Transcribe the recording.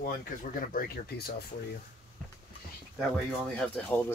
One, because we're going to break your piece off for you. That way you only have to hold with.